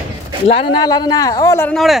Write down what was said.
Lana na, lana na, o lana na ore.